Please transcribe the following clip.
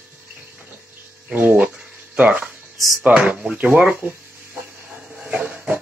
Вот. Так, ставим мультиварку.